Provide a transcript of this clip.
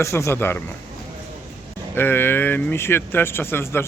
Są za darmo. Mi się też czasem zdarza.